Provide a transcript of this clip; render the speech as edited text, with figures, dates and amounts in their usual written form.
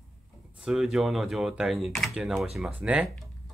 通常の状態に付け直しますね。